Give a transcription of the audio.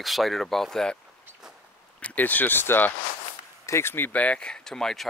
Excited about that. It's just takes me back to my childhood.